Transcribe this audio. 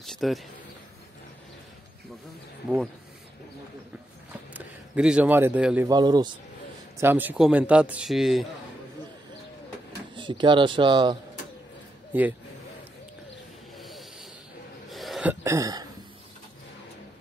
Felicitări. Bun. Grijă mare de el, e valoros. Ți-am și comentat și chiar așa e.